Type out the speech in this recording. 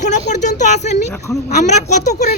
এখনো পর্যন্ত আসেননি। আমরা কত করে।